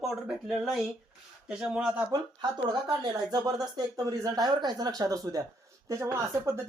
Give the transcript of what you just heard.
Powder भेटलेलं नाही, त्याच्यामुळे आता आपण हा तोडगा काढलेला आहे. जबरदस्त एकदम रिझल्ट आहे बरं का, याचं लक्षात असू द्या. त्याच्यामुळे अशा पद्धती.